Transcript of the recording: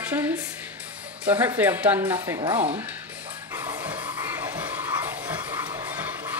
So hopefully I've done nothing wrong.